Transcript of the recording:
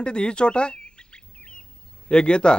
ఈ చోట? ఏ గీత?